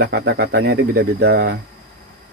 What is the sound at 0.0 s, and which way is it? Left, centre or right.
Speech, right.